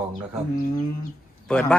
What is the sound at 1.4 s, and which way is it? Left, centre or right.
Speech, centre.